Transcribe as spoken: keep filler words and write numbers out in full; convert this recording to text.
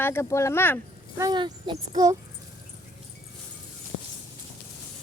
பார்க்க போகலாமா? வாங்க, let's go.